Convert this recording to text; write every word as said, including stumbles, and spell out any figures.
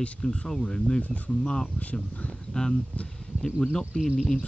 Police control room moving from Marksham. Um, it would not be in the interest.